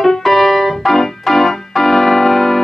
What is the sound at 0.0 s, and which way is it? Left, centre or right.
Keyboard, centre.